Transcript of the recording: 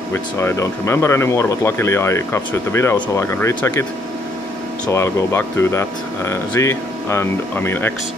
Which I don't remember anymore, but luckily I captured the video so I can recheck it. So I'll go back to that Z and I mean X.